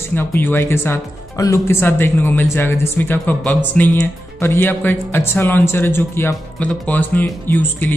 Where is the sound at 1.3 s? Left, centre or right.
Left.